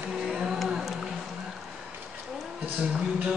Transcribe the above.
It's a new dawn.